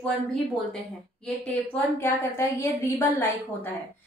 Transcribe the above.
Worm भी बोलते हैं। ये टेपवर्म क्या करता है, ये रिबन लाइक होता है।